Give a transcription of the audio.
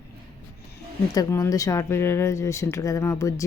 ఇంతకుముందు షార్ట్ వీడియోలో చూసింటారు కదా మా బుజ్జి.